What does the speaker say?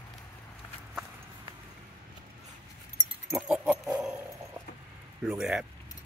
Look at that.